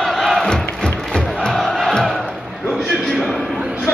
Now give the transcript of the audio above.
69番。